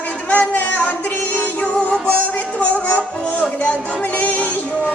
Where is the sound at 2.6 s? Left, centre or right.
Left.